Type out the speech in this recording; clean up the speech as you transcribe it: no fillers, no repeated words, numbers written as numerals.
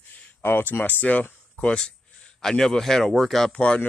all to myself. Of course, I never had a workout partner.